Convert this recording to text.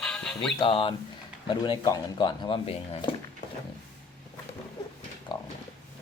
ปิดสวิตช์ก่อน มาดูในกล่องกันก่อนครับว่ามันเป็นยังไง กล่อง